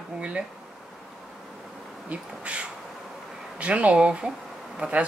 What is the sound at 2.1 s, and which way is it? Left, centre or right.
Speech, right.